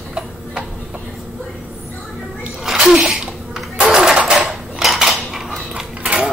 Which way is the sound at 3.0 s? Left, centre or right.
Centre.